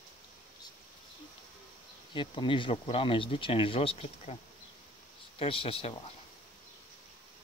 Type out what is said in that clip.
E pe mijlocul ramei, se duce în jos, cred că sper să se vadă.